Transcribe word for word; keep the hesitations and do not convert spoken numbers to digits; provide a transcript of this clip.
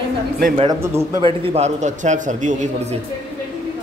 नहीं मैडम तो धूप में बैठी थी बाहर, वो तो अच्छा है, अब सर्दी हो गई थोड़ी सी।